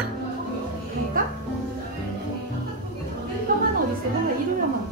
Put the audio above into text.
그러니까? 형아는 어디 있어? 형아 1호 형아.